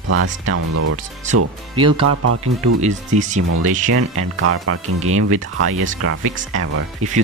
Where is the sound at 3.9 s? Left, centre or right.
Right.